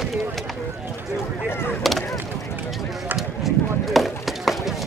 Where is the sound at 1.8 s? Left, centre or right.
Centre.